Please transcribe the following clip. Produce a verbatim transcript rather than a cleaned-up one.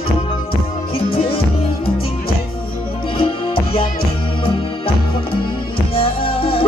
คิดถึงจริงๆอยากอิงตักคน งา